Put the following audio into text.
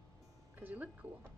Because he looked cool.